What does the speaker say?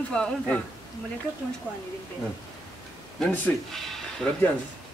Umva, umva, mureke kunshwanira imbere. None se urabyanze?